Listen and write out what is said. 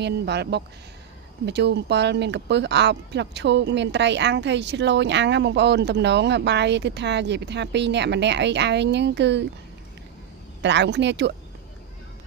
មានអំបិលបុកម្ជូរអំពិល មានកំពឹសអប់ផ្លឹកឈូក មានត្រីអាំង ថៃឆ្លូញអាំងបងប្អូន។ តំណងបាយគឺថានិយាយពីថា2នាក់ម្នាក់អីឯងហ្នឹង គឺដើមគ្នាជក់។